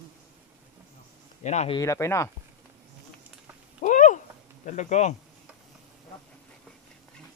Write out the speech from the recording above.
Yan na, hihilapin na. Woo! Talagang.